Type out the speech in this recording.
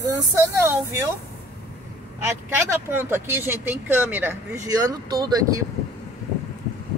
Bagunça não, viu? A cada ponto aqui, gente, tem câmera vigiando tudo aqui.